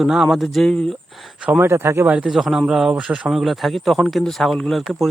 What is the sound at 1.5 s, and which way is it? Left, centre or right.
Speech, right.